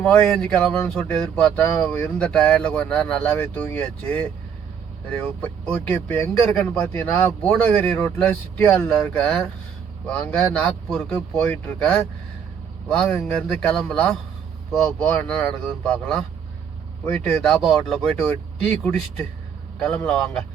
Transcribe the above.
ஏஞ்சி கிளம்பலாம்னு சொல்லிட்டு எதிர்பார்த்தேன். இருந்த டயர்டில் கொஞ்ச நேரம் நல்லாவே தூங்கியாச்சு. சரி ஓகே, இப்போ எங்கே இருக்கேன்னு பார்த்தீங்கன்னா புவனகிரி ரோட்டில் சிட்டி ஹாலில் இருக்கேன். வாங்க நாக்பூருக்கு போயிட்டுருக்கேன். வாங்க இங்கேருந்து கிளம்பலாம். போக போக என்ன நடக்குதுன்னு பார்க்கலாம். போயிட்டு தாபா ஹோட்டலில் போயிட்டு ஒரு டீ குடிச்சிட்டு கிளம்பலாம் வாங்க.